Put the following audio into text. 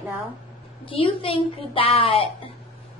Now. Do you think that